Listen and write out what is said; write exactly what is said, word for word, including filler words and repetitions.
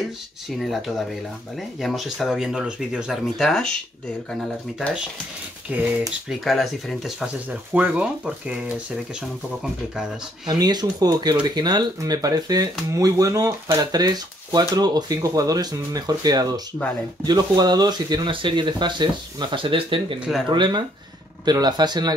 Sin el a toda vela, ¿vale? Ya hemos estado viendo los vídeos de Armitage, del canal Armitage, que explica las diferentes fases del juego, porque se ve que son un poco complicadas. A mí es un juego que el original me parece muy bueno para tres, cuatro o cinco jugadores, mejor que a dos. Vale. Yo lo he jugado a dos y tiene una serie de fases, una fase de Essen, que no hay ningún Claro. problema, pero la fase en la